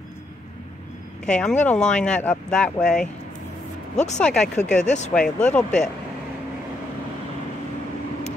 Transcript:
Okay, I'm going to line that up that way. Looks like I could go this way a little bit.